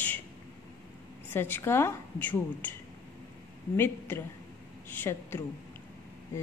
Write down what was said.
सच का झूठ, मित्र शत्रु।